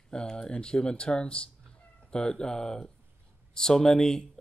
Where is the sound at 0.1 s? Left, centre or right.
Left.